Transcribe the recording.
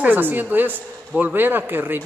Estamos haciendo es volver a que